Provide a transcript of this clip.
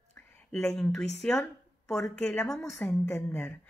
La intuición, porque la vamos a entender.